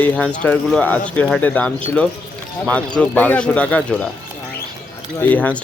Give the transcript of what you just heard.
এই হ্যামস্টারগুলো আজকের হাটে দাম ছিল মাত্র 1200 টাকা জোড়া। এই।